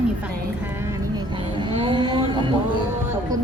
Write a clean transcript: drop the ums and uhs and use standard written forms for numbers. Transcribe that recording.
อยู่ฝั่งนู้นค่ะ นี่ไงคะ เอาหมดเลย ขอบคุณ